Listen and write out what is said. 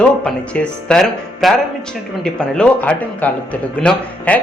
పనిచేస్తారు. ప్రారంభించినటువంటి పనిలో ఆటంకాలు తొలగును.